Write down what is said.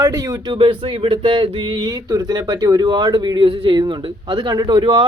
YouTubers ഇവിടുത്തെ ഈ തുരുത്തിനെ പറ്റി ഒരുപാട് വീഡിയോസ് ചെയ്യുന്നുണ്ട്. അത് കണ്ടിട്ട് ഒരുപാട്.